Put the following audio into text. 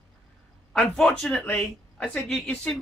Unfortunately, I said, you seem